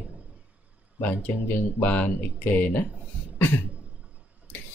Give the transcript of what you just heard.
បាទអញ្ចឹងយើងបានអីគេណា?